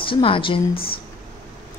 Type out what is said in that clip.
Margins.